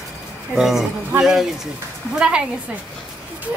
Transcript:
বুড়া হয়ে গেছে।